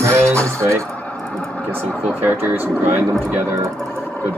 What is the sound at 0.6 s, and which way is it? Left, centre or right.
Speech, right.